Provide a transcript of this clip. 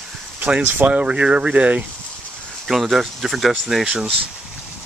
Planes fly over here every day, going to different destinations.